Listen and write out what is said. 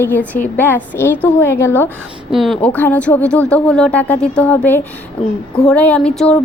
গিয়েছি। ব্যাস, এই তো হয়ে গেল। ওখানেও ছবি তুলতে হলেও টাকা দিতে হবে, ঘোড়ায় আমি চড়ব।